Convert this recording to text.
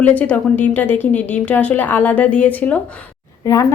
খুলেছি তখন ডিমটা দেখিনি, ডিমটা আসলে আলাদা দিয়েছিল। রান্না।